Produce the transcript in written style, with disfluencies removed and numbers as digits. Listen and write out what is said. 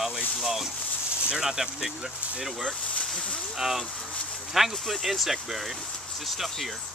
All age long. They're not that particular. It'll work. Tanglefoot insect barrier. It's this stuff here.